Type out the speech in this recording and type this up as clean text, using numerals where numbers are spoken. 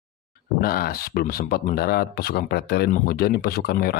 Naas, belum sempat mendarat, pasukan Fretilin menghujani pasukan Mayor.